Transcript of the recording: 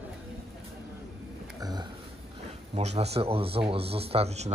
Można sobie zostawić na